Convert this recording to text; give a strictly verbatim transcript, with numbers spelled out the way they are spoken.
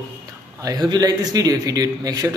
I hope you like this video. If you did, make sure to